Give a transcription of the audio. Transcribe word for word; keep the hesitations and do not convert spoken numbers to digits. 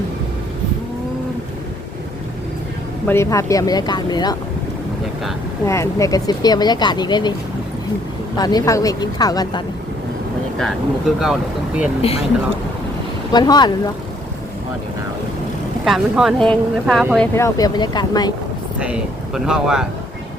บริพาเปลี่ยนบรรยากาศไปเลยเนาะ บรรยากาศ งานเดี๋ยวก็สิเปลี่ยนบรรยากาศอีกได้ดิ ตอนนี้พักเบรกกินข้าวกันตอนนี้ บรรยากาศมันบ่คือเก่าเดี๋ยวต้องเปลี่ยนใหม่ตลอด มันฮ้อนแมันบ่ ฮ้อนเดี๋ยวหนาวอยู่ อากาศมันฮ้อนแฮงเลยพาพ่อแม่พี่น้องเปลี่ยนบรรยากาศใหม่ ให้คนห้องว่า